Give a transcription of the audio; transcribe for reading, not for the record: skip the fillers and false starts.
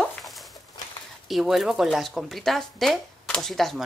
Y vuelvo con las compritas de cositas monas.